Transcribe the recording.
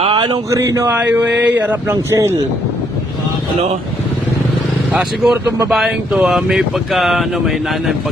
Along Quirino Highway, harap ng Shell. Ano? Siguro itong babaeng to, may pagka, ano, may nanay.